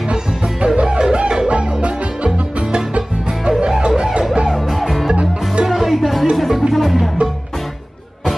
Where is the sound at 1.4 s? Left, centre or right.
Right.